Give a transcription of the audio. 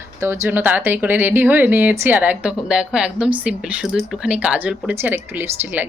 তো ওর জন্য তাড়াতাড়ি করে রেডি হয়ে নিয়েছি। আর একদম দেখো একদম সিম্পল, শুধু একটুখানি কাজল পরেছি আর একটু লিপস্টিক লাগিয়ে।